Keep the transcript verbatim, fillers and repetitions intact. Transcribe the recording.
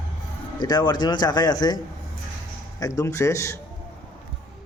এটা অরিজিনাল চাকাই আছে, একদম ফ্রেশ।